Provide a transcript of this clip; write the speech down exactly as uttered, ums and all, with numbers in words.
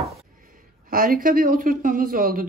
Harika bir oturtmamız oldu.